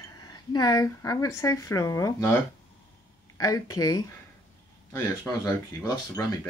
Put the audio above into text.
No, I wouldn't say floral. No? Oaky. Oh yeah, it smells oaky. Well, that's the rummy bit.